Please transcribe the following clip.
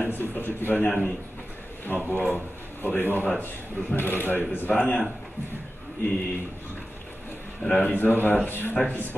Mieszkańców oczekiwaniami, mogło podejmować różnego rodzaju wyzwania i realizować w taki sposób.